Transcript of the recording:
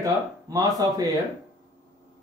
Mass of air.